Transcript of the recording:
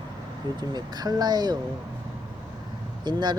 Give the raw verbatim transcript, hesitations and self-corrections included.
요즘에 칼라예요. 옛날은.